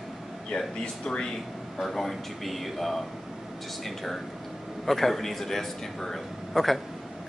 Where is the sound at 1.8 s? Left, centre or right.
Centre.